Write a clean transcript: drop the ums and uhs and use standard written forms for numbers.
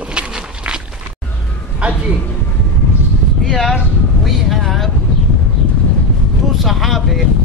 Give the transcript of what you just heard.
Haji, here we have two Sahabi.